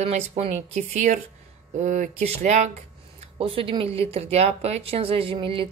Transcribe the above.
Mai spune chefir, chișleag, 100 de ml de apă, 50 de ml.